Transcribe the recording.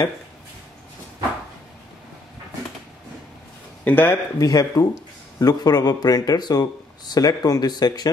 In the app we have to look for our printer, so select on this section.